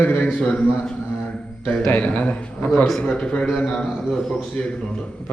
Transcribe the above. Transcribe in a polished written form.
Grains വരുന്ന ടൈലാണ് അല്ലേ? വെട്ടിഫൈഡ് തന്നെയാണ്. അത് എപ്പോക്സി ചെയ്തിട്ടുണ്ട്.